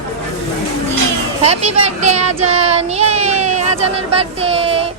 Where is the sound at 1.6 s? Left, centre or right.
Centre.